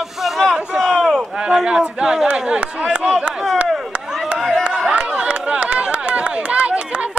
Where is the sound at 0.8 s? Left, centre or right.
Centre.